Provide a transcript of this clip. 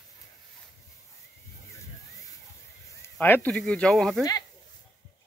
आया तुझे जाओ वहाँ पे।